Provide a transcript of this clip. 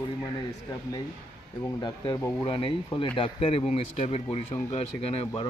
পরিমাণে স্টাফ নেই এবং ডাক্তারবাবুরা নেই, ফলে ডাক্তার এবং স্টাফের পরিসংখ্যা সেখানে।